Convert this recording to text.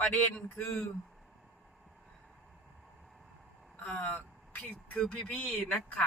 ประเด็นคือ พี่ๆนักข่